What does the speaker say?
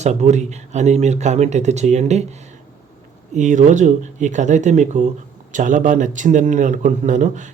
సబూరి అని మీరు కామెంట్ అయితే చేయండి. ఈరోజు ఈ కథ అయితే మీకు చాలా బాగా నచ్చిందని నేను అనుకుంటున్నాను.